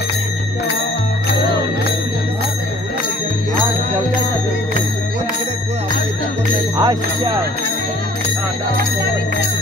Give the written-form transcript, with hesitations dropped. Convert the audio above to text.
हा शिष्य आहे.